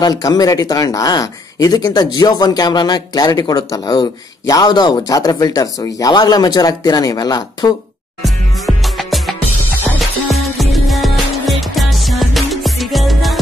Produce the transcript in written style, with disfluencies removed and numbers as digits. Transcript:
ಕಮ್ಮಿ ರೇಟಿಗೆ ತಗೊಂಡ ಇದಕ್ಕಿಂತ ಜಿಯೋ ಫೋನ್ ಕ್ಯಾಮ್ರಾನ ಕ್ಲಾರಿಟಿ ಕೊಡುತ್ತಲ್ಲ. ಯಾವ್ದೋ ಜಾತ್ರೆ ಫಿಲ್ಟರ್ಸ್ ಯಾವಾಗ್ಲೂ ಮೆಚೂರ್ ಆಗ್ತೀರಾ ನೀವೆಲ್ಲ. ಥು.